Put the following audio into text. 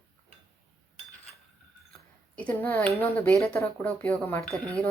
ಇದನ್ನು ಇನ್ನೊಂದು ಬೇರೆ ಥರ ಕೂಡ ಉಪಯೋಗ ಮಾಡ್ತಾರೆ. ನೀರು.